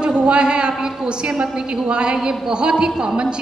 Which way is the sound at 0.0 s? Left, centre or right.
Right.